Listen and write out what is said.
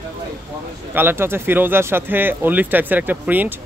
কালারটা হচ্ছে ফিরোজার সাথে অলিভ টাইপসের একটা প্রিন্ট।